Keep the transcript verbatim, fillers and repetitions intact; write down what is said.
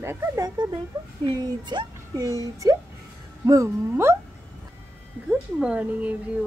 দেখো দেখো দেখো, এই যে এই যে মাম্মা। Good morning everyone.